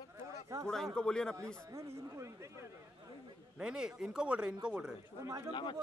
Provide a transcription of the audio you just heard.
थोड़ा इनको बोलिए ना प्लीज। नहीं, इनको। नहीं, इनको बोल रहे, इनको बोल रहे।